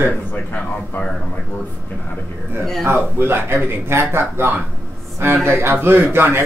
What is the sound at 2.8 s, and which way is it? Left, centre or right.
Speech, right.